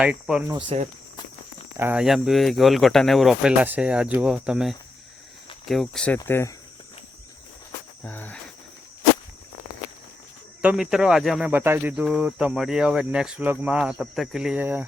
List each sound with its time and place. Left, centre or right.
0.0 s speech: centre
0.5 s speech: right
1.8 s speech: centre
8.0 s speech: centre
10.6 s speech: centre